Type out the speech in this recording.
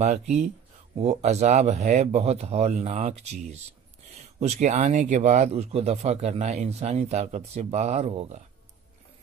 बाकी वो अज़ाब है बहुत हौलनाक चीज़। उसके आने के बाद उसको दफ़ा करना इंसानी ताकत से बाहर होगा।